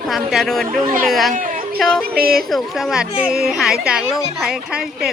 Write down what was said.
ความเจริญรุ่งเรือง โชคดีสุขสวัสดีหายจากโรคภัยไข้เจ็บ